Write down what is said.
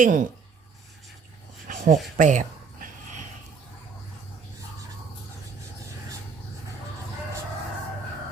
ง 68